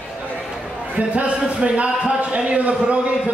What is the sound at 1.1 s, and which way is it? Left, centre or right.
A man's voice, right.